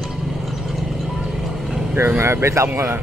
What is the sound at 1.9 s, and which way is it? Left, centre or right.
Speech, right.